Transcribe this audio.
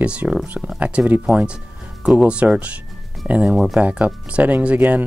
Is your activity points, Google search, and then we're back up settings again.